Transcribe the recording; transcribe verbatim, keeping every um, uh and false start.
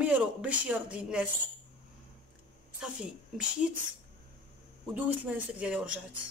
باش يرضي الناس. صافي مشيت ودوزت المناسك ديالي ورجعت.